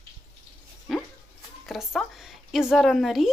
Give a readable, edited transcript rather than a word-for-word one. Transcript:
Краса. І зараз наріжу.